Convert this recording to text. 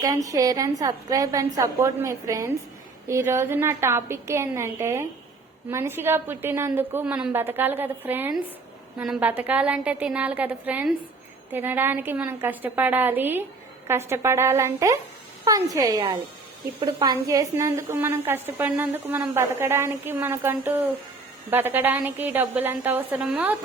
And share and subscribe and support my friends. ఈరోజు నా topic ఏంటంటే, మనిషిగా పుట్టినందుకు మనం బతకాలి కదా ఫ్రెండ్స్. మనం బతకాలంటే తినాలి కదా ఫ్రెండ్స్. తినడానికి మనం కష్టపడాలి, కష్టపడాలంటే పని చేయాలి. ఇప్పుడు పని చేసినందుకు, మనం కష్టపడినందుకు, మనం బతకడానికి, మనకంటూ బతకడానికి డబ్బులు ఎంత అవసరమో.